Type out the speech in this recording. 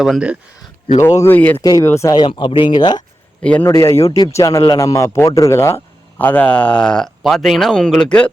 வந்து லோகு இயற்கை விவசாயம் அப்படிங்கிற என்னுடைய யூடியூப் சேனலில் நம்ம போட்டிருக்கிறோம். அதை பார்த்தீங்கன்னா உங்களுக்கு.